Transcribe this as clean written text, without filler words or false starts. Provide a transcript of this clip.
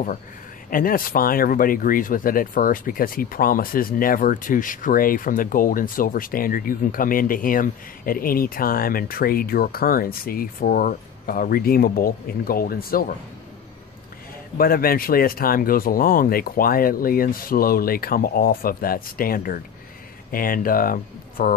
And that's fine. Everybody agrees with it at first because he promises never to stray from the gold and silver standard. You can come into him at any time and trade your currency for redeemable in gold and silver. But eventually, as time goes along, they quietly and slowly come off of that standard. And for